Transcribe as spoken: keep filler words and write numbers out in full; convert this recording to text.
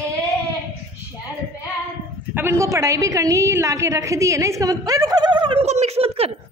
अब इनको पढ़ाई भी करनी है, ये ला के रख दी है ना, इसका मतलब। अरे रुको रुको रुको, इनको मिक्स मत कर।